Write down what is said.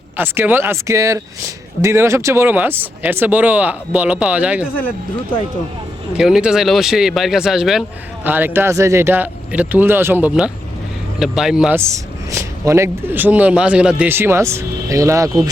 আজকের দিনের সবচেয়ে বড় মাছ, এর চেয়ে বড় বলো পাওয়া যায়। দ্রুত আইতো। কেউ নিতে চাইলে অবশ্যই বাইরের কাছে আসবেন। আর একটা আছে যে এটা এটা তুল দেওয়া সম্ভব না, এটা বাইম মাছ, অনেক সুন্দর মাছ, এগুলা দেশি মাছ, এগুলা খুব।